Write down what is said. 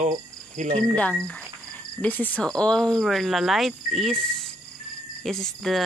Hindang. This is all where the light is. This is the